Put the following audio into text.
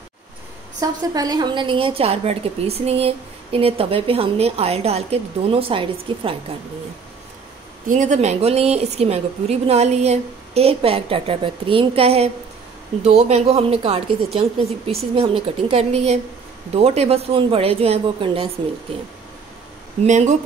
सबसे पहले हमने लिए हैं 4 ब्रेड के पीस लिए हैं। इन्हें तवे पे हमने ऑयल डाल के दोनों साइड इसकी फ्राई कर ली है। 3 अदद मैंगो लिए हैं, इसकी मैंगो प्यूरी बना ली है। एक pack tetra pack cream का है। 2 मैंगो हमने काट के चंक्स में पीसेस में हमने कटिंग कर ली है। 2 टेबलस्पून बड़े जो हैं वो कंडेंस मिल्क के हैं। मैंगो।